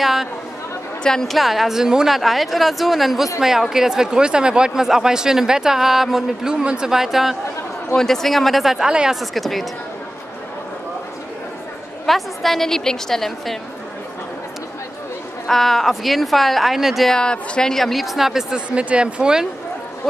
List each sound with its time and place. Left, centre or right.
0.0 s a woman's voice: centre
1.0 s a woman's voice: centre
7.9 s a woman's voice: centre
8.7 s a man's voice: centre
9.2 s a woman's voice: centre
12.1 s a woman's voice: centre
15.4 s a woman's voice: centre
17.1 s a woman's voice: centre
18.7 s speech: centre